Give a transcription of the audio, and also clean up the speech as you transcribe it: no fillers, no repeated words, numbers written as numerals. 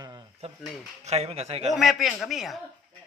ถ้า นี่ ไข่มันก็ใส่กัน โอ้ แม่เป้งก็มีอะ